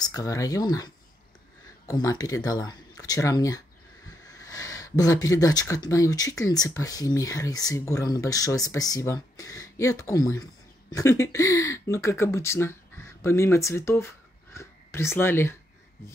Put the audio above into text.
Района. Кума передала. Вчера мне была передачка от моей учительницы по химии Раисы Егоровны. Большое спасибо. И от кумы. Ну, как обычно, помимо цветов прислали.